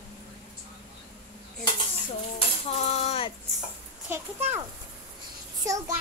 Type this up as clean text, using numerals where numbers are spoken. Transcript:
It's so hot. Check it out. So guys.